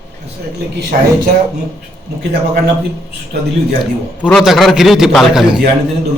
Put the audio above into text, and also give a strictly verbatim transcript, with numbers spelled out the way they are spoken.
असं ऐकलं की शाळेच्या मुख मुख्याध्यापकांना ती सूचना दिली होती आधी बुवा. पूर्व तक्रार केली होती पालकांनी. होती आणि त्यांनी.